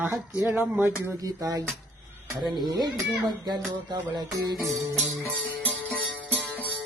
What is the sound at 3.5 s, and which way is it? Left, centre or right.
Music, right.